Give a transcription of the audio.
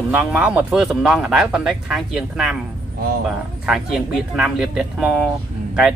សំណង់មកធ្វើសំណង់ដដែលប៉ុន្តែខាងជាងថ្នាំបាទខាងជាងបៀកថ្នាំលាបផ្ទះថ្មកែ។